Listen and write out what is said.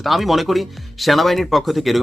আমি মনে করি সেনাবাহিনীর পক্ষ থেকে এরকম।